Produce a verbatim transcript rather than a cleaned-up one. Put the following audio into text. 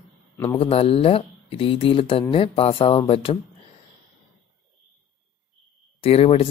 നമുക്ക് നല്ല രീതിയിൽ തന്നെ പാസ്സാവാൻ പറ്റും. തിയറി പഠിച്ച്.